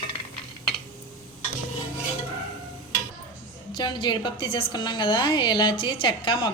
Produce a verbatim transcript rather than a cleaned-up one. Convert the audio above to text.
చూడండి, జీడిపప్పు తీసేసుకున్నాం కదా, ఇలాచి, చెక్క.